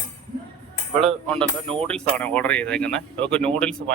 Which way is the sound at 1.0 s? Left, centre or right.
Centre.